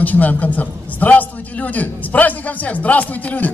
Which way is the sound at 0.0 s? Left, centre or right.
Left.